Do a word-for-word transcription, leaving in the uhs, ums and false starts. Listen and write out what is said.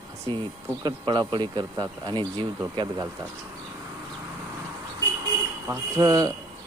अशी फुकट पळापळी करतात आणि जीव धोक्यात घालतात. पाखरं.